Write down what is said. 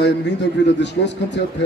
Windhag wieder das Schlosskonzert.